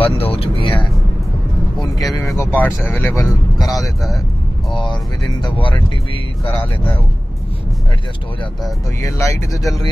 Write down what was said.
बंद हो चुकी हैं, उनके भी मेरे को पार्ट्स अवेलेबल करा देता है और with in the warranty भी करा लेता है, वो एडजस्ट हो जाता है। तो ये लाइट जो जल रही